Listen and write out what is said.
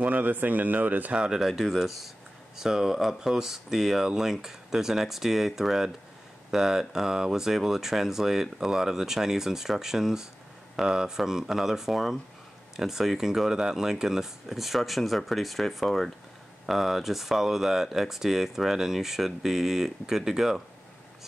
One other thing to note is, how did I do this? So I'll post the link. There's an XDA thread that was able to translate a lot of the Chinese instructions from another forum. And so you can go to that link, and the instructions are pretty straightforward. Just follow that XDA thread and you should be good to go.